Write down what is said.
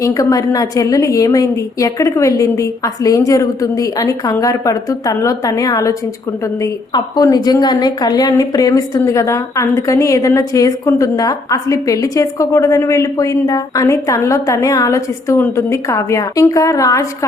ఇంకా మరి నా చెల్లెలు ఏమైంది, ఎక్కడికి వెళ్ళింది, అసలు ఏం జరుగుతుంది అని కంగారు పడుతూ తనలో తనే ఆలోచించుకుంటుంది. అప్పు నిజంగానే కళ్యాణ్ని ప్రేమిస్తుంది కదా, అందుకని ఏదన్నా చేసుకుంటుందా, అసలు ఈ పెళ్లి చేసుకోకూడదని వెళ్ళిపోయిందా అని తనలో తనే ఆలోచిస్తూ ఉంటుంది కావ్య. ఇంకా రాజ్